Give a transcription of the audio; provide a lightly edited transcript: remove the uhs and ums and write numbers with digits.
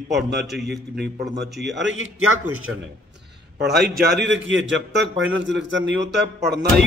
पढ़ना चाहिए कि नहीं पढ़ना चाहिए। अरे ये क्या क्वेश्चन है? पढ़ाई जारी रखिए, जब तक फाइनल सिलेक्शन नहीं होता है पढ़ना ही।